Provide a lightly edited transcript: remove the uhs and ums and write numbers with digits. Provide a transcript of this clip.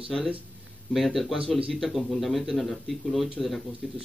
González, mediante el cual solicita con fundamento en el artículo 8 de la Constitución.